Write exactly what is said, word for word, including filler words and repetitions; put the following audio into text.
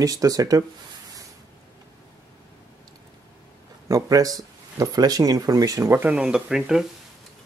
Finish the setup. Now press the flashing information button on the printer.